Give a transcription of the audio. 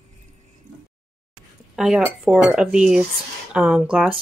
I got 4 of these glass